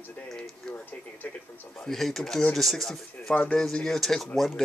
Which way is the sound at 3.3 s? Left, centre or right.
Left.